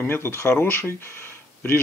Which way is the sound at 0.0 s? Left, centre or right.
Left.